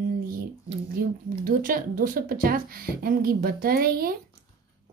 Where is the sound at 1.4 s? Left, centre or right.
Right.